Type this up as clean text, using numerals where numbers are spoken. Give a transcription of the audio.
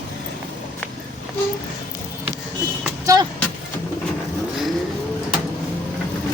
চলো।